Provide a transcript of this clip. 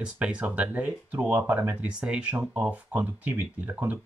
space of the lake through a parametrization of conductivity. The